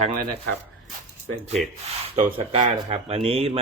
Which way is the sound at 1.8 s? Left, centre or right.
Right.